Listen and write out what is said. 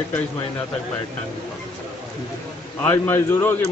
21 महीना तक बैठना नहीं पड़ता। आज मजदूरों की।